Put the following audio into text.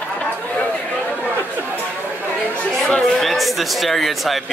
He fits the stereotype.